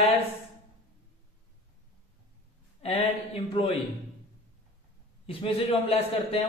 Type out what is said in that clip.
And employee, इसमें से जो हम लेस करते हैं।